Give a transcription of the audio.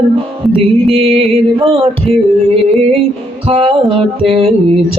দিনের মাঠে খাটতে।